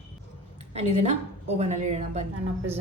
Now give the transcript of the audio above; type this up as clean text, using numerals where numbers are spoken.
And ಇದನ್ನು ಓವನಲ್ಲಿ ಇಡೋಣ ಬನ್ನಿ. ನನ್ನ.